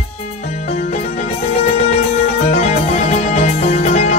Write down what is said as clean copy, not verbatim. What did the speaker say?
(no speech)